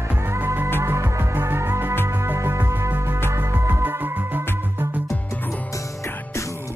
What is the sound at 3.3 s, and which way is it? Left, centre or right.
Music, right.